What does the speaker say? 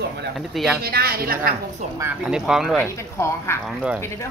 อันนี้ตียัง ตีไม่ได้อันนี้ระฆังบวงสรวงมา อันนี้คล้องด้วย อันนี้เป็นคล้องค่ะ คล้องด้วย เป็นในเรื่อง